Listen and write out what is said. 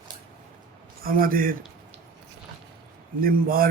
আমাদের নিম্বার্ক।